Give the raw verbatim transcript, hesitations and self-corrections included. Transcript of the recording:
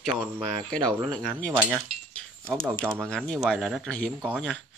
Tròn mà cái đầu nó lại ngắn như vậy nha. Ốc đầu tròn mà ngắn như vậy là rất là hiếm có nha.